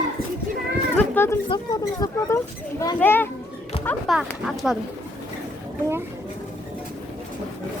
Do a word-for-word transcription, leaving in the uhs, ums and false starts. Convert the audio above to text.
Zıpladım, zıpladım, zıpladım. Ve hoppa atladım. Bu ne?